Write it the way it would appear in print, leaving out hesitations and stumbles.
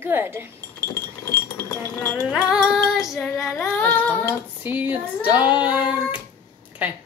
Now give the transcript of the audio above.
Good. La, la, la, la, la, I cannot see, it's dark. Okay.